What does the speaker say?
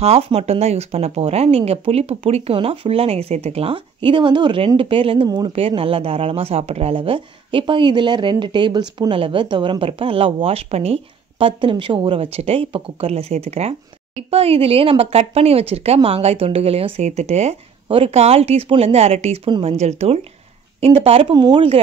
Half மட்டும்தான் use பண்ண போகிறேன். நீங்கள் புளிப்பு பிடிக்கும்னா ஃபுல்லாக நீங்கள் சேர்த்துக்கலாம். இது வந்து ஒரு 2 பேர்லேருந்து 3 பேர் நல்லா தாராளமாக சாப்பிட்ற அளவு. இப்போ இதில் 2 டேபிள் ஸ்பூன் அளவு துவரம் பருப்பை நல்லா வாஷ் பண்ணி 10 நிமிஷம் ஊற வச்சுட்டு இப்போ குக்கரில் சேர்த்துக்கிறேன். இப்போ இதுலேயே நம்ம கட் பண்ணி வச்சுருக்க மாங்காய் துண்டுகளையும் சேர்த்துட்டு ஒரு 1/4 டீஸ்பூன்லேருந்து அரை டீஸ்பூன் மஞ்சள் தூள், இந்த பருப்பு மூழ்கிற